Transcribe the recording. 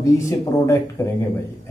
B से product करेंगे भाई।